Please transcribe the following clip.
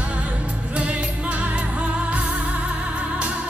Break my heart.